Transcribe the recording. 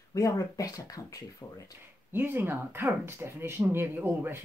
We are a better country for it. Using our current definition, nearly all refugees.